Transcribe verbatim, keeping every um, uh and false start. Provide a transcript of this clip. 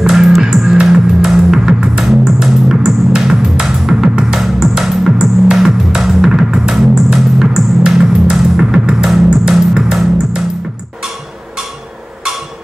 (no speech)